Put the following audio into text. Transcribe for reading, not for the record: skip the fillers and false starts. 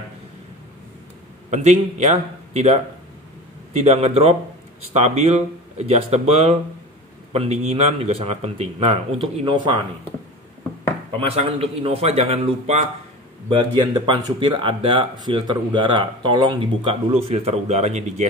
Penting ya, tidak ngedrop, stabil, adjustable, pendinginan juga sangat penting. Nah, untuk Innova nih, pemasangan untuk Innova jangan lupa bagian depan supir ada filter udara. Tolong dibuka dulu filter udaranya, digeser.